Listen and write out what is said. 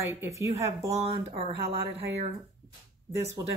If you have blonde or highlighted hair, this will definitely.